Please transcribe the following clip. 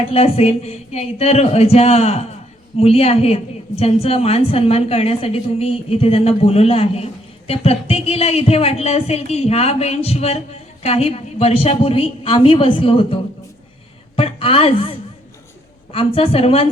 वाटलं असेल, या इतर ज्या मुली आहेत ज्यांचा मान सन्मान करण्यासाठी तुम्ही इथे त्यांना बोलवलं आहे, त्या प्रत्येकीला इथे वाटलं असेल की ह्या बेंचवर काही वर्षापूर्वी आम्ही बसलो होतो, पण आज आमचा सर्वांचा.